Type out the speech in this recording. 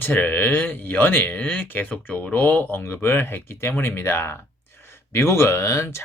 를 연일 계속적으로 언급을 했기 때문입니다. 미국은